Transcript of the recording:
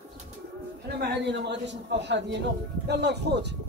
حنا ما علينا، ما غاديش نبقاو حاضيينو. يلا الخوت.